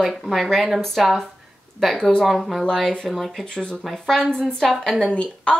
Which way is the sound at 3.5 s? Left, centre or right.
Left.